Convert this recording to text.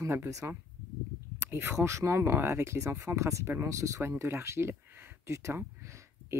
On a besoin. Et franchement, bon, avec les enfants, principalement, on se soigne de l'argile, du thym.